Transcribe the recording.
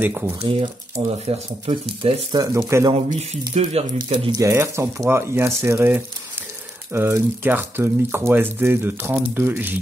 Découvrir, on va faire son petit test. Donc elle est en Wi-Fi 2,4 GHz. On pourra y insérer une carte micro SD de 32 Go.